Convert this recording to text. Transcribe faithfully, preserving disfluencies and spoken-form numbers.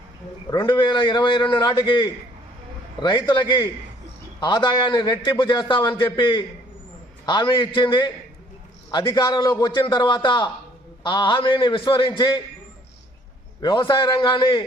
రెండు వేల ఇరవై రెండు నాటికి రైతులకి ఆదాయాన్ని రెట్టింపు చేస్తామని చెప్పి హామీ ఇచ్చింది. అధికారంలోకి వచ్చిన తర్వాత ఆ హామీని విస్మరించి వ్యవసాయ రంగాన్ని.